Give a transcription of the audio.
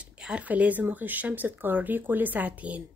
عارفه لازم واقي الشمس تكرريه كل ساعتين.